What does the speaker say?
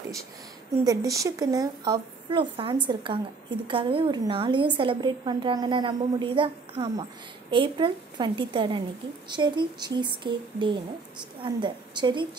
Dish. இந்த டிஷ்ஷுக்குன்னு அவ்வளோ fans இருக்காங்க. இதுக்காகவே ஒரு நாளையும் செலிப்ரேட் பண்ணுறாங்கன்னா நம்ப முடியுதா? ஆமாம், ஏப்ரல் 23 அன்னைக்கு cherry cheese cake டேன்னு அந்த செர்ரி.